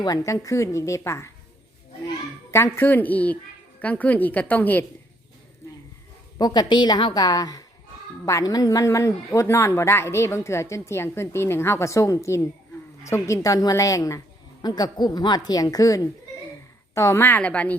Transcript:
ส่วนกลางคืนอีกเด้ป่ะ แม่น กลางคืนอีก กลางคืนอีกก็ต้องเฮ็ด แม่น ปกติแล้วเฮาก็ บาดนี้มันอดนอนบ่ได้เด้ บางเทื่อจนเที่ยงคืนตี 1 เฮาก็ส่งกิน ส่งกินตอนหัวแลงนะ มันก็กุ้มฮอดเที่ยงคืน ต่อมาแล้วบาดนี้